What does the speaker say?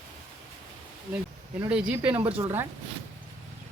என்னுடைய GPay number சொல்கிறேன்.